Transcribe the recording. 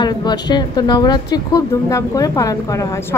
ভারতবর্ষে। তো নবরাত্রি খুব ধুমধাম করে পালন করা হয়।